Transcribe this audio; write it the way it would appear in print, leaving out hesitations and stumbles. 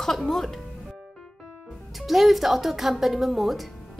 Chord mode. To play with the auto accompaniment mode,